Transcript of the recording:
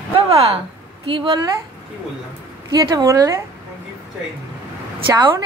বাবা কি বললে? কি বললাম? কি এটা বললে? গিফট চাইনি। চাও।